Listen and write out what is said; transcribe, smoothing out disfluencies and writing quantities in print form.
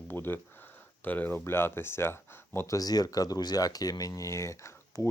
Буде перероблятися. Мотозірка, друзяки, мені.